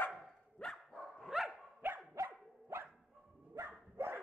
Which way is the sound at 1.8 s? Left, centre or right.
Right.